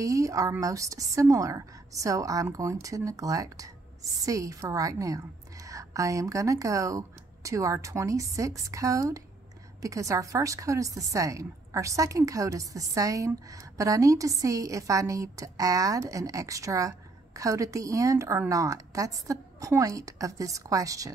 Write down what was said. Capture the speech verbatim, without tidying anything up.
Are most similar, so I'm going to neglect C for right now. I am going to go to our twenty-six code because our first code is the same. Our second code is the same, but I need to see if I need to add an extra code at the end or not. That's the point of this question.